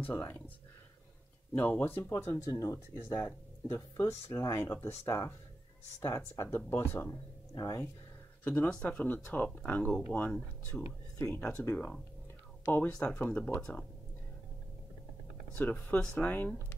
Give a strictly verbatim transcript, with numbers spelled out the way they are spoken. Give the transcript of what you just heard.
Lines. Now, what's important to note is that the first line of the staff starts at the bottom. All right, so do not start from the top and go one, two, three. That would be wrong. Always start from the bottom. So the first line.